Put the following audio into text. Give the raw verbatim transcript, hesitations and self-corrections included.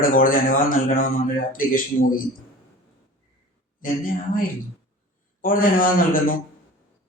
കോടതി അനുവാദം നൽകണമെന്ന് പറഞ്ഞൊരു ആപ്ലിക്കേഷൻ മൂവ് ചെയ്യുന്നു. ഇതെന്നെ ആവായിരുന്നു. കോടതി അനുവാദം നൽകുന്നു.